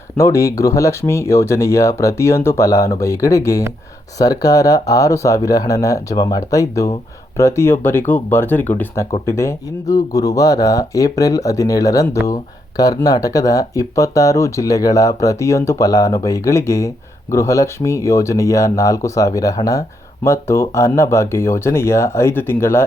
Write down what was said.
ನೋಡಿ, ಗೃಹಲಕ್ಷ್ಮಿ ಯೋಜನೆಯ ಪ್ರತಿಯೊಂದು ಫಲಾನುಭವಿಗಳಿಗೆ ಸರ್ಕಾರ 6,000 ಹಣನ ಜಮಾ ಮಾಡ್ತಾ ಇದ್ದು, ಪ್ರತಿಯೊಬ್ಬರಿಗೂ ಭರ್ಜರಿ ಗುಡ್ಡಿಸ್ನ ಕೊಟ್ಟಿದೆ. ಇಂದು ಗುರುವಾರ ಏಪ್ರಿಲ್ 17ರಂದು ಕರ್ನಾಟಕದ 26 ಜಿಲ್ಲೆಗಳ ಪ್ರತಿಯೊಂದು ಫಲಾನುಭವಿಗಳಿಗೆ ಗೃಹಲಕ್ಷ್ಮಿ ಯೋಜನೆಯ 4,000 ಹಣ ಮತ್ತು ಅನ್ನಭಾಗ್ಯ ಯೋಜನೆಯ 5 ತಿಂಗಳ.